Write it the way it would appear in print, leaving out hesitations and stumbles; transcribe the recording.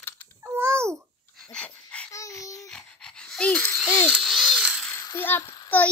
Wow. Ay, eh. Uy, apa.